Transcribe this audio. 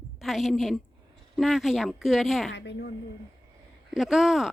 ถ่ายเห็นหน้าขยำเกลือแท้ หายไปโน่นนู่น แล้วก็